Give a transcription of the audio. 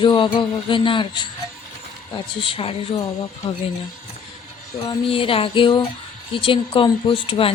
অভাব হবে না, আর গাছের সারেরও অভাব হবে না। তো আমি এর আগেও কিচেন কম্পোস্ট।